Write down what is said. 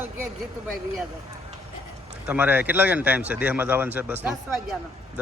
કે જીતુભાઈ ભૈયા. તમારે કેટલા વાગ્યાનો ટાઈમ છે? દેહમાં જવાનું છે બસનો? 10 વાગ્યાનો.